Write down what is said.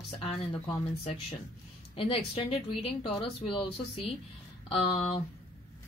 And in the comment section. In the extended reading, Taurus will also see.